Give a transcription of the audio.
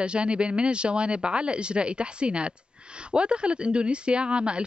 جانب من الجوانب على إجراء تحسينات. ودخلت إندونيسيا عام.